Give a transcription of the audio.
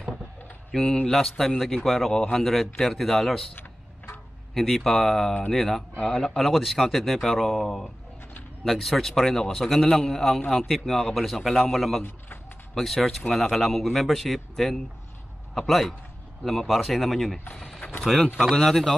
Yung last time nag-inquire ako, $130. Hindi pa, ano yun ha, alam ko discounted na yun, pero nag-search pa rin ako. So ganun lang ang tip mga kabalisong. Kailangan mo lang mag-search kung ano kailangan mo membership, then apply. Alam mo, para sa'yo naman yun eh. So yun, tago natin to.